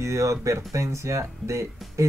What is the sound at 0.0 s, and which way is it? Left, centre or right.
Speech, right.